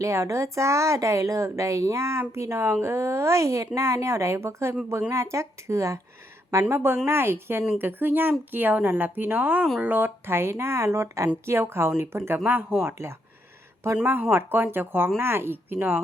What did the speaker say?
แล้วเด้อจ้า ได้ฤกษ์ได้ยามพี่น้องเอ้ย เฮ็ดนาแนวใดบ่เคยมาเบิ่งนาจักเทื่อ บัดมาเบิ่งนาอีกเทื่อหนึ่งก็คือยามเกี่ยวนั่นล่ะพี่น้อง รถไถนารถอันเกี่ยวข้าวนี่เพิ่นก็มาฮอดแล้ว เพิ่นมาฮอดก่อนเจ้าของนาอีกพี่น้อง